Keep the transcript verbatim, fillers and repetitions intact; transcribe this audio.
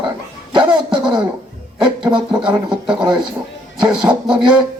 হলো। কেন হত্যা করা হলো? একটি মাত্র কারণে হত্যা করা হয়েছিল, যে স্বপ্ন নিয়ে।